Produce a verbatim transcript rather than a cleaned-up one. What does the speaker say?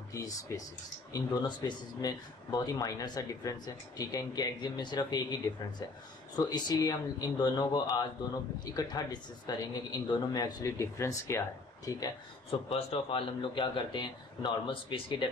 These spaces. इन दोनों spaces में बहुत ही माइनर सा डिफरेंस है, ठीक है। इनके एक्सियम में सिर्फ एक ही डिफरेंस है। सो, इसीलिए हम इन दोनों को आज दोनों इकट्ठा डिस्कस करेंगे कि इन दोनों में एक्चुअली डिफरेंस क्या है, ठीक है। So first of all हम लोग क्या करते हैं, नॉर्मल स्पेस की।